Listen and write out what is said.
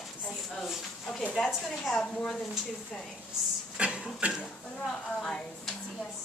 C O. Okay, that's going to have more than two things. What about CS?